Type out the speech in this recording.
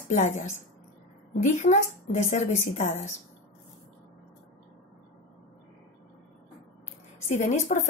Playas, dignas de ser visitadas. Si venís por